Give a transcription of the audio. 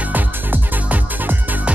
(no speech)